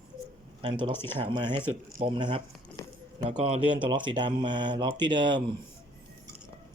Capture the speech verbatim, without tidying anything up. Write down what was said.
ดันตัวล็อกสีขาวมาให้สุดปมนะครับ แล้วก็เลื่อนตัวล็อกสีดำมาล็อกที่เดิม